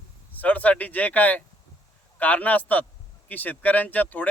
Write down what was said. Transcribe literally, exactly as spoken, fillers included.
सडसाठी जे काय कारणं असतात की शेतकऱ्यांच्या थोड्या.